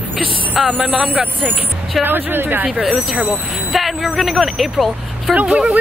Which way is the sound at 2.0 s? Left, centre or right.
Right.